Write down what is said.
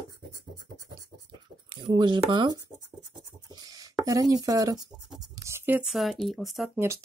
Łyżwa, renifer, świeca i ostatnie